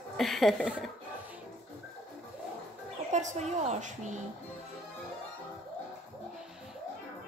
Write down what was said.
Ho perso Yoshi.